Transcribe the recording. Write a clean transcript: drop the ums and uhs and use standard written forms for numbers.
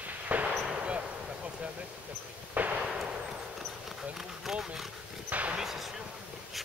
T'as pas fait un mètre, t'as pris. Pas de mouvement, mais premier, c'est sûr.